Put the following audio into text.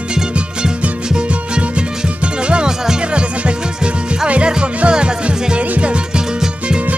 Nos vamos a la tierra de Santa Cruz a bailar con todas las quinceañeritas.